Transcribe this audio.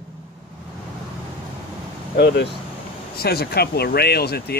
Oh, this has a couple of rails at the